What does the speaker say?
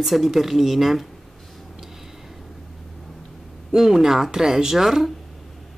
Di perline, una treasure.